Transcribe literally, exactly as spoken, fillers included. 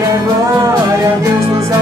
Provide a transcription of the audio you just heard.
Glória a Deus nos